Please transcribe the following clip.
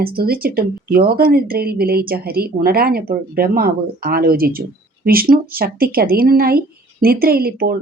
സ്തുതിച്ചിട്ടും യോഗനിദ്രയിൽ വിലയിച്ച ഹരി ഉണരാഞ്ഞപ്പോൾ ബ്രഹ്മാവ് ആലോചിച്ചു. വിഷ്ണു ശക്തിക്കധീനനായി നിദ്രയിൽ ഇപ്പോൾ